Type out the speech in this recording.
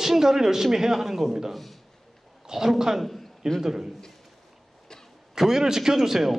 무엇인가를 열심히 해야 하는 겁니다. 거룩한 일들을. 교회를 지켜주세요.